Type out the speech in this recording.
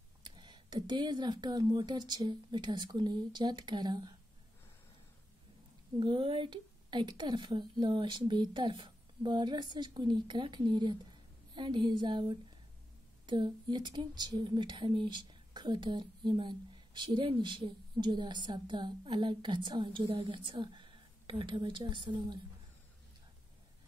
تہٕ تیز رفتار موٹر چھِ مِٹھس کُنُے جت کران۔ گٲڑۍ اَکہِ طرفہٕ، لاش بیٚیہِ طرفہٕ۔ بارڈرس ژٔج کُنی کرٛٮ۪کھ نیٖرِتھ، and his out. تہٕ یِتھ کٔنۍ چھِ مِٹھٕ ہمیشہِ خٲطرٕ یِمن شُرٮ۪ن نِش جُدا سپدان، الگ گژھان، جُدا گژھان۔ ٹاٹھا بچہ، السلام علیکم۔